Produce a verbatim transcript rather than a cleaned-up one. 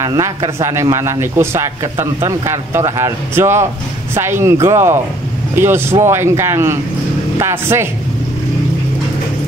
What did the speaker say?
Manah kersane manah niku saged tentrem karto raharja saengga yuswa ingkang tasih.